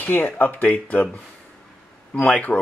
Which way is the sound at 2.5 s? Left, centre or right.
Left.